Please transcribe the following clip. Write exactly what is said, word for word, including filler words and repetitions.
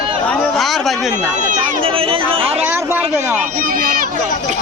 আর পারবেন না, আর আর পারবে না।